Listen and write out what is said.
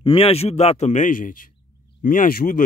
Me ajudar também, gente. Me ajuda.